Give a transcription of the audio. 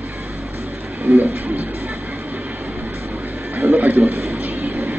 قال له لا مش لازم. إحنا نقعد ما.